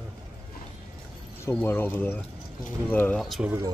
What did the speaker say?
Somewhere over there. Over there, that's where we're going.